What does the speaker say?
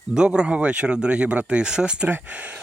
Доброго вечора, дорогі брати і сестри.